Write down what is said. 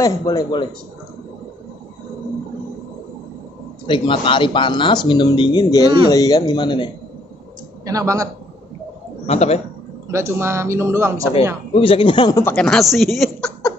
Boleh, boleh. Terik matahari panas, minum dingin, jelly lagi kan, gimana nih? Enak banget. Mantap ya? Nggak cuma minum doang, bisa kenyang. Lu bisa kenyang pakai nasi.